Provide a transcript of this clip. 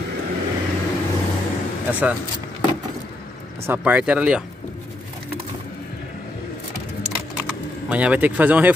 Essa parte era ali, ó. Amanhã vai ter que fazer um